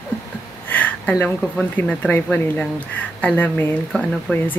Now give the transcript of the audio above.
Alam ko po tinatry po nilang alamin kung ano po yung